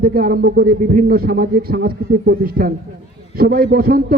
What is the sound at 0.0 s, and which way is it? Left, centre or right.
A man's voice, right.